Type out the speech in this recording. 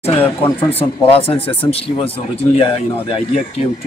Conference on Polar Science essentially was originally, the idea came to